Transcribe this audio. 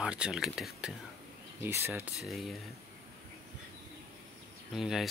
बाहर चल के देखते हैं। इस साइड से ये है गाइस।